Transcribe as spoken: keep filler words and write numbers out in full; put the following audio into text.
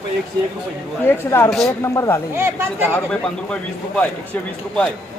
एकशे एक रुपये. एकशे दहा रुपये एक नंबर झाले. एकशे दहा रुपये, पंधरा रुपये, वीस रुपये, एकशे वीस रुपये.